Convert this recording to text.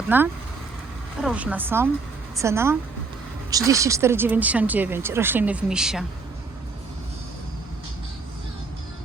Różne są. Cena 34,99. Rośliny w misie.